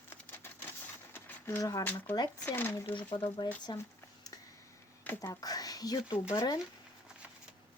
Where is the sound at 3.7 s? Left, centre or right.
Left.